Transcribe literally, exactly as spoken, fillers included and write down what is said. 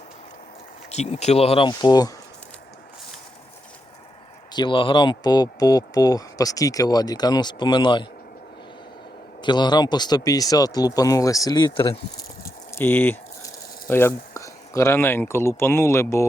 Кі- Кілограм по. Кілограм по, по, по, по скільки, Вадік? А ну споминай. Кілограм по сто п'ятдесят лупанули селітри. І як раненько лупанули, бо.